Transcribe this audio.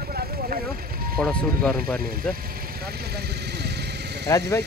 Photoshoot गर्नुपर्ने हुन्छ। राजु भाइ।